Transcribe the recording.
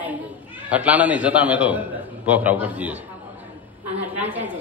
હટલાના નહીં જતા, અમે તો ભોખરા ઉપર જઈએ.